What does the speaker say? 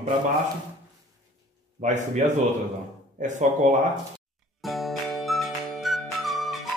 Para baixo, vai subir as outras, ó. É só colar.